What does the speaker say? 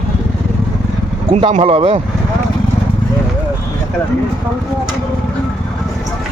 কোনটা আম ভালো হবে?